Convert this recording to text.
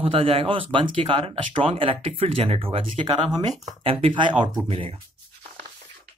होता जाएगा और उस बंच के कारण strong electric field generate होगा, जिसके कारण हमें एम्पलीफाई आउटपुट मिलेगा।